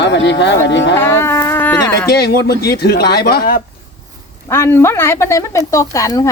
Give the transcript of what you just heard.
สวัสดีครับสวัสดีครับ เป็นยังไงเจ้งวดเมื่อกี้ถือหลายบ่ อันเมื่อไหร่ปันใดมันเป็นตัวกันค่ะ